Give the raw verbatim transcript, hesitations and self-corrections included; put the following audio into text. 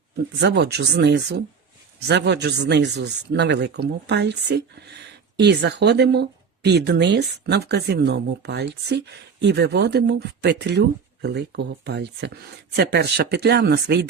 Заводжу знизу, заводжу знизу на великому пальці і заходимо під низ на вказівному пальці і виводимо в петлю великого пальця. Це перша петля в нас вийде.